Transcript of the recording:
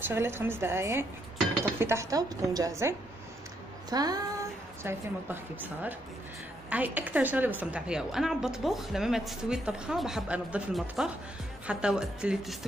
شغلة 5 دقايق طفي تحتها وتكون جاهزة. ف شايفين المطبخ كيف صار؟ هاي أكثر شغله بستمتع فيها وأنا عم بطبخ. لما ما تستوي الطبخة بحب أنظف المطبخ حتى وقت اللي تستوي.